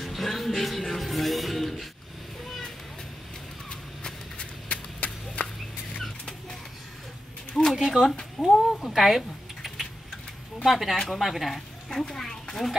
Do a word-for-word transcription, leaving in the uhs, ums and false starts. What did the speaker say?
អូគេកូនអូកូនកែបបានពីណាកូនបានពីណា?